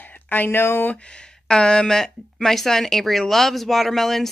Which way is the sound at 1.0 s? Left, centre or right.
Centre.